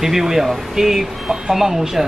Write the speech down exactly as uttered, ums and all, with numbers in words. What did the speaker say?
Bibiwi ako. Kay pa- pamango siya.